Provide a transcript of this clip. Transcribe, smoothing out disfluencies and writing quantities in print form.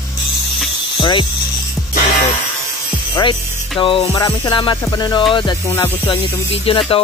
Alright. Alright. So maraming salamat sa panonood at kung nagustuhan niyo itong video na to,